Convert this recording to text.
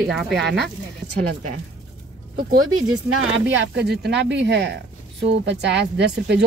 यहाँ पे आना अच्छा लगता है। तो कोई भी जितना अभी आपका जितना भी है 100, 50, 10 रुपये जो।